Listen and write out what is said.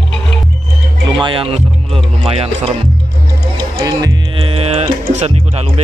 Lumayan serem lur, lumayan serem. Ini seni kuda lumping.